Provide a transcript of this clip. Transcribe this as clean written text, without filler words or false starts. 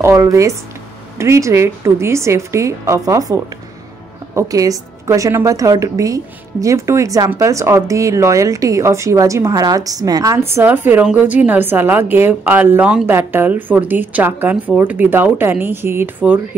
Always retreat to the safety of a fort. Okay, question number third B. Give two examples of the loyalty of Shivaji Maharaj's men. Answer: Firangoji Narsala gave a long battle for the Chakan fort without any heed for